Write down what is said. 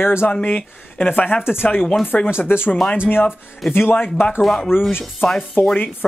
On me, and if I have to tell you one fragrance that this reminds me of, if you like Baccarat Rouge 540 from